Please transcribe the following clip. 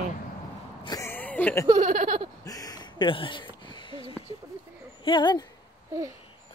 Yeah. Yeah, then.